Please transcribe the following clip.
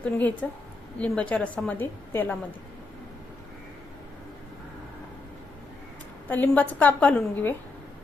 घ्यायचं लिंबाच्या रसामध्ये, तेलामध्ये. तर लिंबाचं काप घालून घेऊया.